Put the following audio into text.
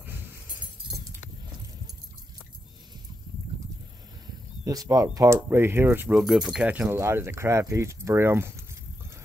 This spot part right here is real good for catching a lot of the crappies, brim.